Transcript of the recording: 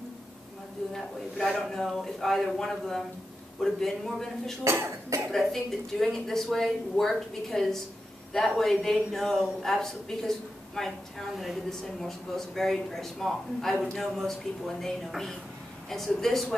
I'm gonna do it that way. But I don't know if either one of them would have been more beneficial. But I think that doing it this way worked because that way they know absolutely, because my town that I did this in, Morrisonville, is very, very small. I would know most people and they know me. And so this way,